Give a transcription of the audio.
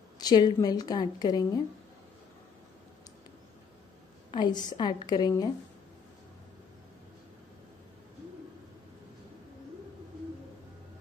Chilled milk add करेंगे, ice add करेंगे।